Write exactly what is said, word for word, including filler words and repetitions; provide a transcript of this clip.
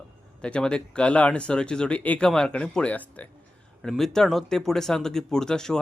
त्याच्यामध्ये कला आणि सरोजची जोडी एका मार्काने पुढे असते. आणि मित्रांनो, ते पुढे सांगतं की पुढचा शो.